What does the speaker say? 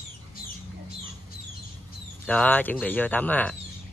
Đó, chuẩn bị vô tắm à.